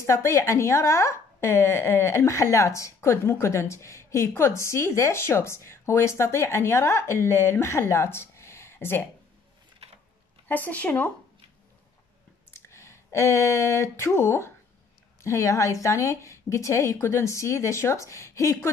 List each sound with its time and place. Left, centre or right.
0.0 s speech: left
10.5 s speech: centre
12.4 s a sound: left
15.2 s speech: left